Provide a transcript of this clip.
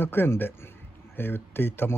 100円で売っていたも